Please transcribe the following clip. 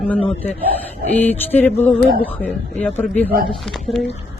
Минути. І чотири було вибухи. Я прибігла до сестри.